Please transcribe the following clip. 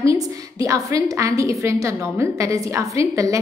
Means the afferent and the efferent are normal. That is, the afferent, the left